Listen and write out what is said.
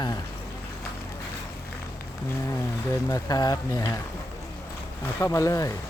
เดินมาครับเนี่ยฮะ เอาเข้ามาเลย